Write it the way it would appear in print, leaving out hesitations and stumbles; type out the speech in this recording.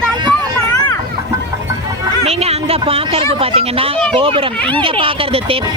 நீங்கள் அங்கே பார்க்கறது பார்த்தீங்கன்னா கோபுரம், இங்கே பார்க்கறது.